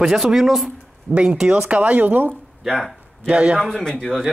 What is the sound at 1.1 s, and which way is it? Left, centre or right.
Speech, right.